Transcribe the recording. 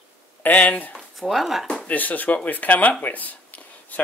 And voila, this is what we've come up with. So